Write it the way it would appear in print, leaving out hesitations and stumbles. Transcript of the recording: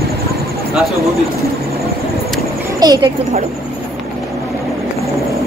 আসো বৌদি। এই এটা একটু ধরো।